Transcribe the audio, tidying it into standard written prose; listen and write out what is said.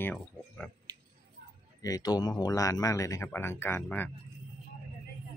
โอ้โหแบบ ใหญ่โตมโหฬารมากเลยนะครับ อลังการมาก